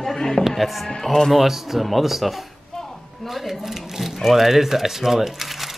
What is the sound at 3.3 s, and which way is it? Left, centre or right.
Sewing machine, centre.